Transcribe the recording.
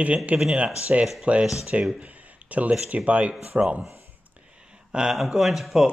Giving you that safe place to lift your bike from. I'm going to put